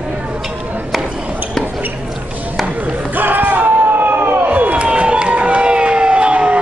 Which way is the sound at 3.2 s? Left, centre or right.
Right.